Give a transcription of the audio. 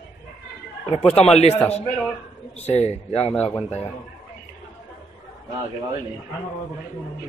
Respuesta más listas. Sí, ya me he dado cuenta ya. Nada, que va a venir.